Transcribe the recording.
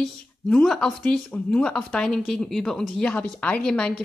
Nur auf dich und nur auf deinen Gegenüber. Und hier habe ich allgemein